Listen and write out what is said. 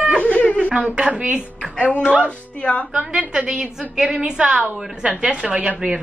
Non capisco. È un'ostia. Con dentro degli zuccherini sour. Senti, adesso voglio aprirlo.